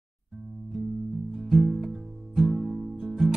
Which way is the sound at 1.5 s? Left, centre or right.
Centre.